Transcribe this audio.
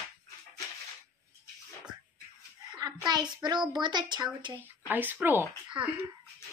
आपका आइब्रो बहुत अच्छा हो जाएगा. आइब्रो? हाँ.